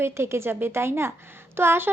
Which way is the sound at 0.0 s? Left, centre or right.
Right.